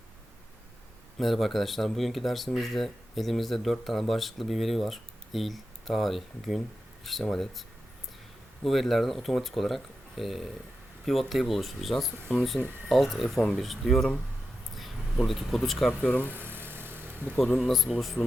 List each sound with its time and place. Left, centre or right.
1.2 s speech: centre
8.6 s speech: centre
14.8 s a sound: centre
15.3 s speech: centre
16.0 s speech: left
16.3 s vehicle: right
17.6 s speech: centre